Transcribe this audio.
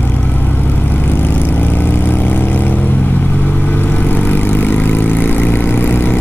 (no speech)